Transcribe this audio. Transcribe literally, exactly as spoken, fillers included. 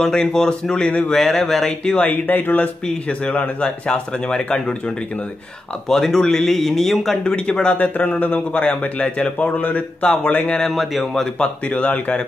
Rain ഫോറസ്റ്റിന്റെ ഉള്ളിൽ നിന്ന് വേറെ വെറൈറ്റി വൈഡ് ആയിട്ടുള്ള സ്പീഷീസുകളാണ് ശാസ്ത്രജ്ഞന്മാരെ കണ്ടുപിടിച്ചുകൊണ്ടിരിക്കുന്നത്. അപ്പോൾ അതിന്റെ ഉള്ളിൽ ഇനിയും കണ്ടുപിടിക്കപ്പെടാത്ത എത്ര ഉണ്ടെന്ന് നമുക്ക് പറയാൻ പറ്റില്ല. ചിലപ്പോൾ അവിടെ ഉള്ള ഒരു തവള എങ്ങനെ മതിയാകുമ്പോൾ അത് പത്തിരുപത് ആൾക്കാരെ.